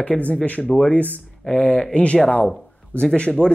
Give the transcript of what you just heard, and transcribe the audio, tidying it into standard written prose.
Aqueles investidores em geral. Os investidores